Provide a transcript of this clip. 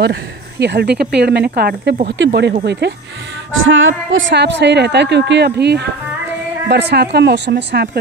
और ये हल्दी के पेड़ मैंने काट दिए, बहुत ही बड़े हो गए थे। सांप को सांप सही रहता है क्योंकि अभी बरसात का मौसम है, सांप के।